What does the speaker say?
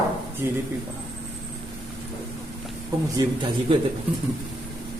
GDP ပါ။ ဘုံကြီးဒါကြီးကတဲ့။